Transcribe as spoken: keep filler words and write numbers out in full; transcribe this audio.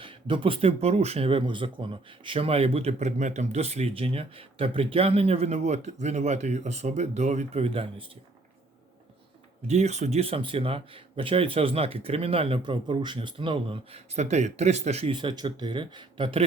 Допустив порушення вимог закону, що має бути предметом дослідження та притягнення винуватої особи до відповідальності. В діях судді Самсіна вбачаються ознаки кримінального правопорушення, встановленого статтею триста шістдесят чотири та